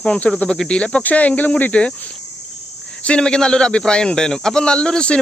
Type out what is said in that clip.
Response എടുത്തപ്പോൾ കിട്ടിയില്ല. പക്ഷേ എങ്കിലും കൂടിയിട്ട് സിനിമയ്ക്ക് നല്ലൊരു അഭിപ്രായം ഉണ്ടായിരുന്നു. അപ്പം നല്ലൊരു സിനിമ.